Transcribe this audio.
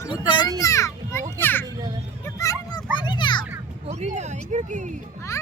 கூத்தாடி. ஓகே சொல்லிருக்காங்க. கொரில்லா எங்க இருக்கு?